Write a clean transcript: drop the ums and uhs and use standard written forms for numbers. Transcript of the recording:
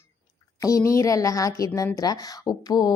ಈ ನೀರೆಲ್ಲ ಹಾಕಿದ ನಂತರ ಉಪ್ಪು.